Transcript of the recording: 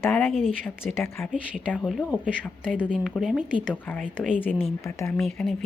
তার আগে ঋষভ যেটা খাবে সেটা হলো, ওকে সপ্তাহে দুদিন করে আমি তিতো খাওয়াই। তো এই যে নিম পাতা আমি এখানে।